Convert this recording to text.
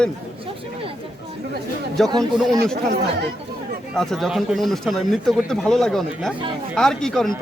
যখন কোনো অনুষ্ঠান থাকে। আচ্ছা, যখন কোনো অনুষ্ঠান হয় নৃত্য করতে ভালো লাগে অনেক, না? আর কি করেন?